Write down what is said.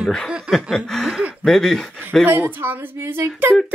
Maybe play the Thomas music.